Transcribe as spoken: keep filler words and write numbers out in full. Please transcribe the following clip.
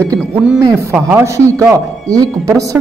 लेकिन उनमें फहाशी का एक परसेंट।